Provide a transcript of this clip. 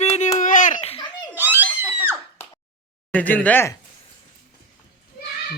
New Year. ಜಿಂದ.